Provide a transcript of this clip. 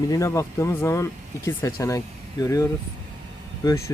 Miline baktığımız zaman iki seçenek görüyoruz. 500.